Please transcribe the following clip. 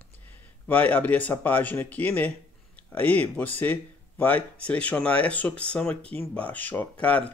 Vai abrir essa página aqui, né? Aí você vai selecionar essa opção aqui embaixo, ó,